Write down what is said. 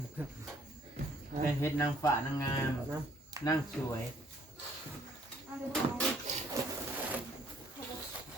แกงเห็ดนางฟ้านางงาม นางสวย เอาเดี๋ยวเอา